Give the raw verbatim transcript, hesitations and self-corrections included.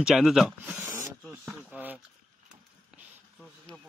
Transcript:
讲这种。做事他做事就不。